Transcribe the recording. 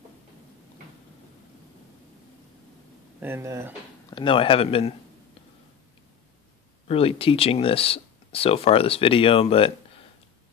And I know I haven't been really teaching this so far, this video, but